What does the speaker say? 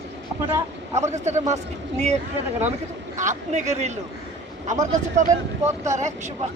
আপনারা আমার কাছে একটা মাছ নিয়ে খেয়ে দেখেন, আমি কিন্তু আপনাদেরই লোক। আমার কাছে পাবেন পদ্মার 100%।